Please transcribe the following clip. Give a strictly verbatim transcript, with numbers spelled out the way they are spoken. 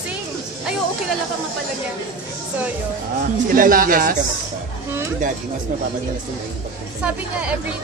Sing. Ay, oo, kilala ka nga pala niya. So, yun. Ah, kilala as? Jessica, si Daddy, mas mapapadalas na yung pagpunta. Sabi niya, every.